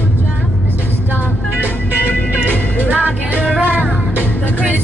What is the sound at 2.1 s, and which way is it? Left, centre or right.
Music, left.